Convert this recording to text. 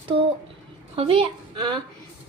તો હવે આ.